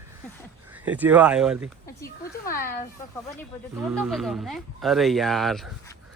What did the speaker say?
જેવા આવ્યો હતી. ચીકુ છે, મારે તો ખબર નહીં પડતી, તોડ દો બધો ને. અરે યાર.